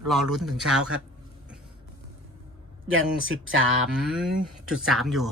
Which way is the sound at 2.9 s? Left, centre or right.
Right.